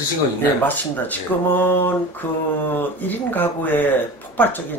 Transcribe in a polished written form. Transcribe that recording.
건 있나요? 네, 맞습니다. 지금은 그 1인 가구의 폭발적인